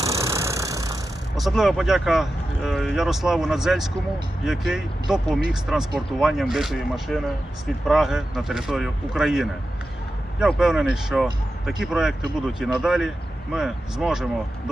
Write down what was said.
Особлива подяка Ярославу Надзельському, який допоміг з транспортуванням битої машини з-під Праги на територію України. Я впевнений, що такі проекти будуть і надалі. Ми зможемо.